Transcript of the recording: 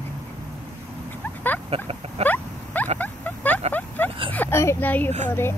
Alright, now you hold it.